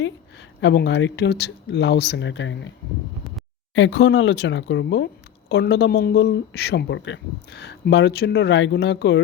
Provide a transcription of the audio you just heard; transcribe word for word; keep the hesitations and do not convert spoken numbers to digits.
এবং আরেকটি হচ্ছে লাউসেনের কাহিনী। এখন আলোচনা করব অন্নদামঙ্গল সম্পর্কে। ভারতচন্দ্র রায়গুণাকর।